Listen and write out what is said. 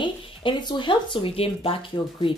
And it will help to regain back your grip.